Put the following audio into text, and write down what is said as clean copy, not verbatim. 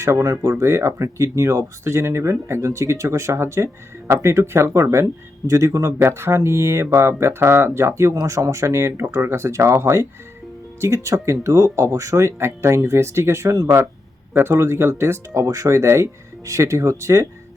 সেবনের পূর্বে আপনার কিডনির অবস্থা জেনে নেবেন একজন চিকিৎসকের সাহায্যে। আপনি একটু খেয়াল করবেন, যদি কোনো ব্যথা নিয়ে বা ব্যথা জাতীয় কোনো সমস্যা নিয়ে ডক্টরের কাছে যাওয়া হয়, চিকিৎসক কিন্তু অবশ্যই একটা ইনভেস্টিগেশন বা প্যাথোলজিক্যাল টেস্ট অবশ্যই দেয়। সেটি হচ্ছে